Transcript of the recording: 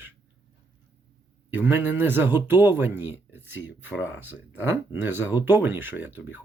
І в мене не заготовані ці фрази, да? Не заготовані, що я тобі хочу.